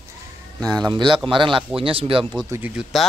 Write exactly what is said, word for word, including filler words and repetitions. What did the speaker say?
Nah, alhamdulillah kemarin lakunya sembilan puluh tujuh juta.